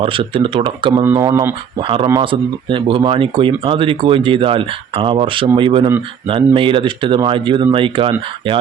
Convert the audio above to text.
വർഷത്തിന്റെ തുടക്കമെന്നോണം മുഹറം മാസത്തെ ബഹുമാനിക്കുകയും ആദരിക്കുകയും ചെയ്താൽ ആ വർഷം മുഴുവനും നന്മയിലധിഷ്ഠിതമായ ജീവിതം നയിക്കാൻ.